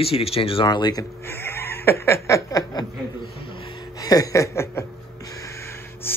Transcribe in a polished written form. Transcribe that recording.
These heat exchangers aren't leaking.